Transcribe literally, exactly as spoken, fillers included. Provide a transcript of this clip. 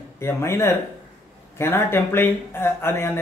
A minor cannot employ uh, an, an.